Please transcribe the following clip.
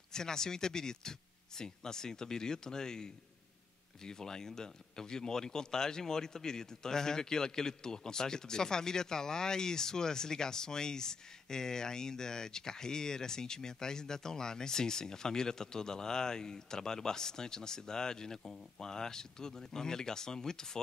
Você nasceu em Itabirito? Sim, nasci em Itabirito, né? E vivo lá ainda. Eu moro em Contagem e moro em Itabirito. Então eu fico aqui, aquele tour, Contagem e Itabirito. Sua família está lá e suas ligações ainda de carreira, sentimentais, ainda estão lá, né? Sim, sim. A família está toda lá e trabalho bastante na cidade, né? Com a arte e tudo, né? Então a minha ligação é muito forte.